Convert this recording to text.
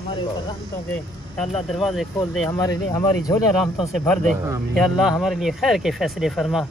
हमारे ऊपर रहमतों के या अल्लाह दरवाजे खोल दे, हमारे लिए हमारी झोलियाँ रहमतों से भर दे। या अल्लाह हमारे लिए खैर के फैसले फरमा।